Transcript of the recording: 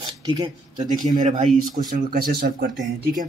ठीक है। तो देखिए मेरे भाई इस क्वेश्चन को कैसे सॉल्व करते हैं, ठीक है।